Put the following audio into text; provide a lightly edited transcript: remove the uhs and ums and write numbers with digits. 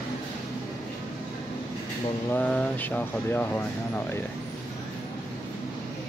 والله شاخذ ياهو هنا نوعية.